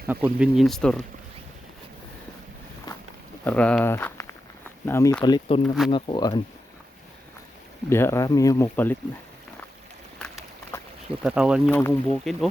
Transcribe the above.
Nga convenience store para nami paliton nga mga kuan. Diha rami mo palit. So tanawan niyo among bukid oh.